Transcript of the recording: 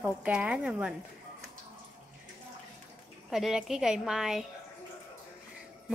Hồ cá nhà mình. Và đây là cái cây mai.